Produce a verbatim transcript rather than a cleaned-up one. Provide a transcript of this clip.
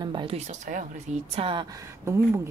말도 있었어요. 그래서 이 차 농민봉기.